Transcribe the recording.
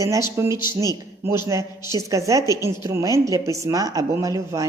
Це наш помічник, можна ще сказати, інструмент для письма або малювання.